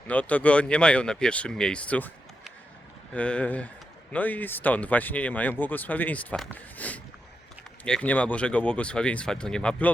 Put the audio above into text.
No to go nie mają na pierwszym miejscu. No i stąd właśnie nie mają błogosławieństwa. Jak nie ma Bożego błogosławieństwa, to nie ma plonu.